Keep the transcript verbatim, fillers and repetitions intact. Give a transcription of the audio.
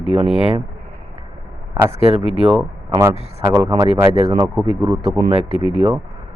Video নিয়ে। আজকের video আমার ছাগল খামারি ভাইদের জন্য খুবই গুরুত্বপূর্ণ একটি ভিডিও।